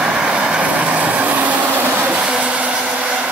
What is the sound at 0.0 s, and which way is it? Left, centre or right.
Vehicle, centre.